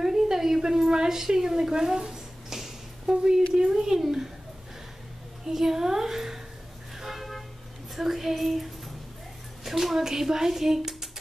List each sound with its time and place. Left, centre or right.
0.0 s a sound: centre
3.1 s a woman's voice: right
5.4 s speech: centre
7.0 s vehicle: centre
7.9 s a sound: centre
9.7 s speech: centre